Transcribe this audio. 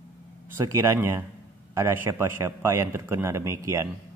Sekiranya ada siapa-siapa yang terkena demikian.